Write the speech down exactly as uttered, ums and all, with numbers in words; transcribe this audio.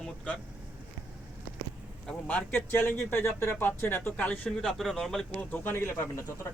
চমৎকার এবং market challenging প্রাইসে আপনারা পাচ্ছেন। এত কালেকশন কিন্তু আপনারা নর্মালি কোনো দোকানে গেলে পাবেন না, যতটা।